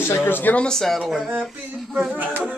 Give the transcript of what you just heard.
Shakers, get on the saddle and.